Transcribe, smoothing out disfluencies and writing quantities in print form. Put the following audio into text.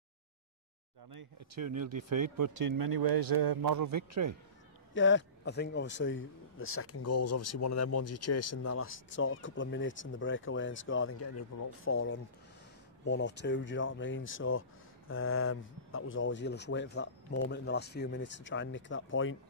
Danny, a 2-0 defeat, but in many ways a moral victory. Yeah, I think obviously the second goal is obviously one of them ones you're chasing the last sort of couple of minutes and the breakaway and score. I think it ended up about 4 on 1 or 2, do you know what I mean? So that was always, you're just waiting for that moment in the last few minutes to try and nick that point.